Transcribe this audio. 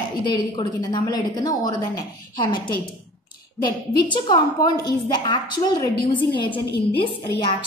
ഇത് എഴുതി കൊടുക്കുന്നത്, നമ്മൾ എടുക്കുന്ന ഓർ തന്നെ haematite. Then which compound is the actual reducing agent in this reaction?